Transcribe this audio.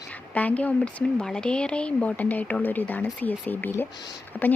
Banking ombudsman വളരെയേറെ important ആയിട്ടുള്ളൊരു ഇതാണ് CSEBയിൽ. അപ്പം.